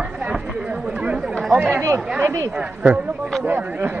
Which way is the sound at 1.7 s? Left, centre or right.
Right.